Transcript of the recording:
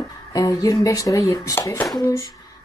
25 lira 75 kuruş.